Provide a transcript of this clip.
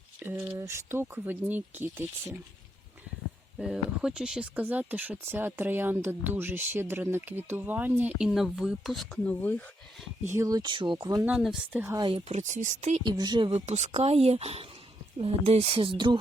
Штук в одній китиці. Хочу ще сказати, що ця троянда дуже щедра на квітування і на випуск нових гілочок. Вона не встигає процвісти і вже випускає десь з другого.